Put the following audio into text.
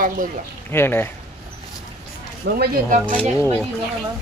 องเบิ่งหรอก เฮ็ดจั่งใด มึงมายืนกับมายืนกับมันมา